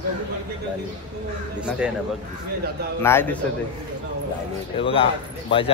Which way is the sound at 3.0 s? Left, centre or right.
Centre.